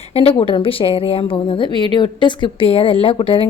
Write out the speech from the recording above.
എന്റെ കൂട്ടുകാരും ഷെയർ ചെയ്യാൻ പോകുന്നത്. വീഡിയോ ഒട്ടും സ്കിപ്പ് ചെയ്യാതെ എല്ലാ കൂട്ടുകാരും.